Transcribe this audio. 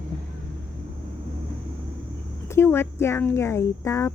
ที่วัดยางใหญ่ตา